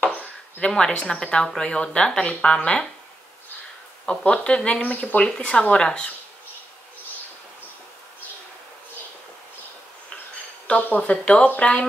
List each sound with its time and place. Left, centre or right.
0.6 s a woman's voice: centre
4.0 s a woman's voice: centre
11.1 s speech: centre